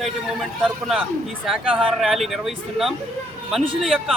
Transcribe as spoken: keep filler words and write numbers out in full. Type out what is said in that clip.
Society movement తరపున ఈ శాకాహార ర్యాలీ నిర్వహిస్తున్నాం. మనుషుల యొక్క.